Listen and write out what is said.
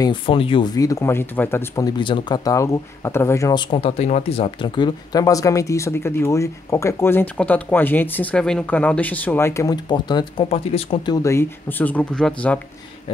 Fone de ouvido, como a gente vai estar disponibilizando o catálogo através do nosso contato aí no WhatsApp, tranquilo? Então é basicamente isso a dica de hoje. Qualquer coisa, entre em contato com a gente, se inscreve aí no canal, deixa seu like, é muito importante, compartilha esse conteúdo aí nos seus grupos de WhatsApp.